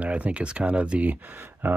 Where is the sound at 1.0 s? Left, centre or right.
Right.